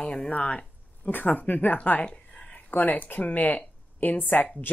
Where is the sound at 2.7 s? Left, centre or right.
Left.